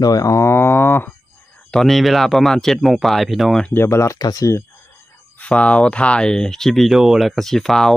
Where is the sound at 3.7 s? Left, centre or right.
Left.